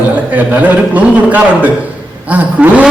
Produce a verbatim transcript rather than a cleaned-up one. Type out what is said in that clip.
എന്നാലും ഒരു ക്ലൂ കൊടുക്കാറുണ്ട്. ആ, ക്ലൂ.